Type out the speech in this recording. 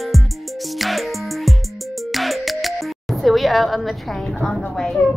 So we are on the train on the way.